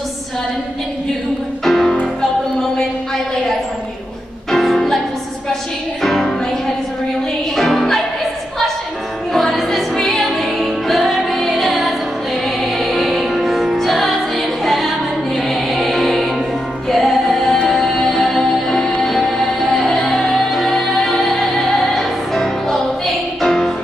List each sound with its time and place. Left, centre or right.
1.6 s music: centre
4.5 s music: centre
6.0 s music: centre
7.5 s music: centre
9.3 s music: centre